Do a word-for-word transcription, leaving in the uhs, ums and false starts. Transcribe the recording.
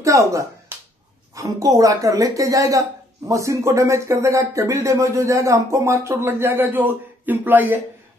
क्या होगा, हमको उड़ा कर लेके जाएगा, मशीन को डैमेज कर देगा, केबल डैमेज हो जाएगा, हमको मार चोट लग जाएगा जो एम्प्लॉय है।